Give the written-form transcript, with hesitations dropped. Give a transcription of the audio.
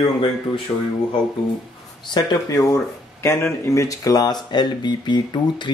I'm going to show you how to set up your Canon imageCLASS LBP2300